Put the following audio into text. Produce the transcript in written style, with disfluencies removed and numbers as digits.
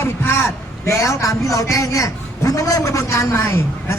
ผิดพลาดแล้วตามที่เราแจ้งเนี่ยคุณต้องเริ่มกระบวนการใหม่นะ